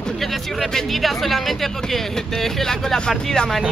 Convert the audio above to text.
Que decir repetida solamente porque te dejé la cola partida, maní.